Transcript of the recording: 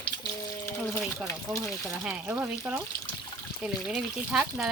ওভাবেই করো, ওভাবেই করো, হ্যাঁ ওভাবেই করো। তেলে বেড়ে বিচি থাক, দাঁড়া।